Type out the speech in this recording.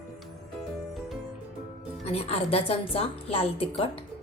आणि अर्धा चमचा लाल तिखट.